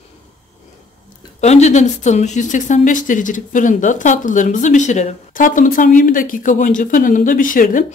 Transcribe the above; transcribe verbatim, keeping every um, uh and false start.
Önceden ısıtılmış yüz seksen beş derecelik fırında tatlılarımızı pişirelim. Tatlımı tam yirmi dakika boyunca fırınımda pişirdim.